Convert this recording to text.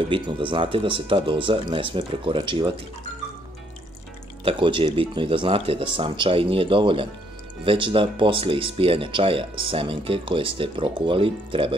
Je bitno da znate da se ta doza ne sme prekoračivati. Takođe je bitno i da znate da sam čaj nije dovoljan, već da posle ispijanja čaja semenke koje ste prokuvali treba